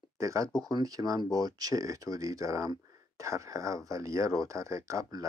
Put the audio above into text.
دقت بکنید که من با چه اتودی دارم طرح اولیه رو، طرح قبل.